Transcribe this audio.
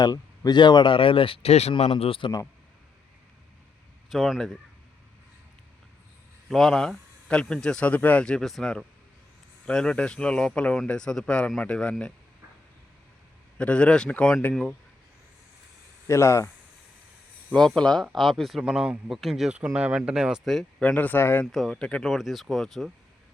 Vijayawada railway station మనం చూస్తున్నాం. చూడండి, ఇది లోన కల్పించే సదుపాయాలు చూపిస్తున్నారు. రైల్వే స్టేషన్లో లోపల ఉండే సదుపాయాలు అన్నమాట ఇవన్నీ. రిజర్వేషన్ కౌంటింగు ఇలా లోపల ఆఫీసులు మనం బుకింగ్ చేసుకున్న వెంటనే వస్తాయి. వెండర్ సహాయంతో టికెట్లు కూడా తీసుకోవచ్చు.